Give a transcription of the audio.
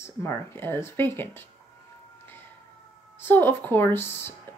Marked as vacant. So, of course,